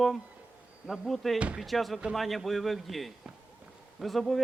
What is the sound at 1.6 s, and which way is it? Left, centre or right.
Speech, centre.